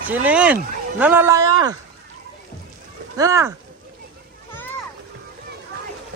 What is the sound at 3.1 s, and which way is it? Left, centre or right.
Speech, centre.